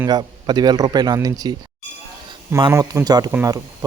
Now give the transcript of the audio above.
10,000 రూపాయలు అందించి మానవత్వం చాటుకున్నారు.